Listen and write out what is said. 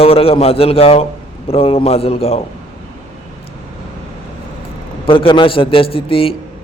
प्रवर्ग माजलगाव, प्रवर्ग माजलगाव. प्रकरणात सद्यस्थिती.